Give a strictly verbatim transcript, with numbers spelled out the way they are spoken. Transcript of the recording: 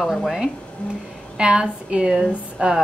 Colorway, as is uh,